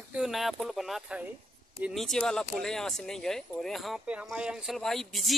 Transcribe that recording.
तो नया पुल बना था ये नीचे वाला पुल है, यहाँ से नहीं गए। और यहाँ पे हमारे अंशुल भाई बिजी।